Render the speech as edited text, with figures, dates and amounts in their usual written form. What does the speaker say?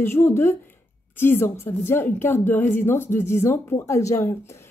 Séjour de 10 ans, ça veut dire une carte de résidence de 10 ans pour Algérien.